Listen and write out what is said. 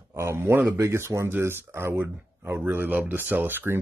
One of the biggest ones is I would really love to sell a screen.